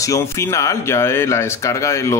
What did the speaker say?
Final ya de la descarga de los